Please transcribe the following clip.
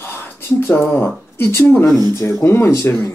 진짜 이 친구는 이제 공무원 시험이.